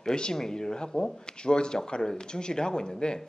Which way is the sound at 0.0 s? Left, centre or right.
Left.